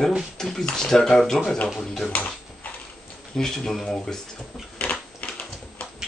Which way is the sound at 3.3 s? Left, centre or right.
Centre.